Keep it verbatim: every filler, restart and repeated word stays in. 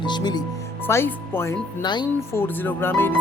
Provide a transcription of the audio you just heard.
Milli five point nine four zero গ্রামে।